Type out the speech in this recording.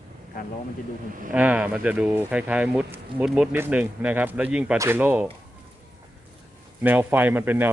ฐานล้อมันจะดูหุ่น มันจะดูคล้ายๆมุดมุดมุดนิดนึงนะครับ แล้วยิ่งปาเจโร่ แนวไฟมันเป็นแนว